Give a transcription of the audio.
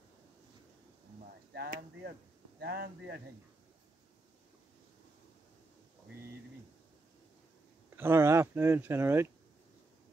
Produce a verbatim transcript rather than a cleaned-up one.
Stand there, stand there, thing. Colour afternoon, centre right.